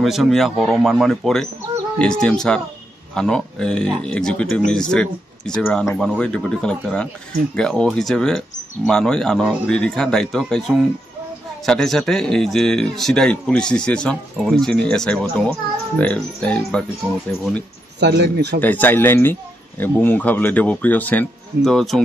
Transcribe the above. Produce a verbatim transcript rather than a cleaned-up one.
Information miya horo manmani pore S D M sir ano executive magistrate হিসেবে আনো বানবাই deputy collector আং ও হিসেবে মানই আনো রিরিখা দায়িত্ব কাইচুং সাথে সাথে এই যে সিদাই পুলিশ স্টেশন ওখানে চিনি এসআই দङ তাই তাই বাকি দङ তাই বনি তাই চাইল্ড লাইননি বুমুখা বলে দেবপ্রিয় সেন। তো।